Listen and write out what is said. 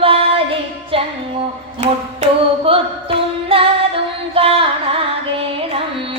വലിച്ചങ്ങു മുട്ടുകുത്തുന്നതും കാണാകേണം.